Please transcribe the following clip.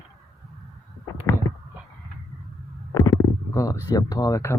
เนี่ย ก็เสียบท่อไว้ข้าง